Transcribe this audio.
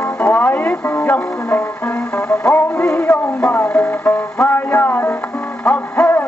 Why, it jumped the next day. Oh me, oh my, my idea of heaven.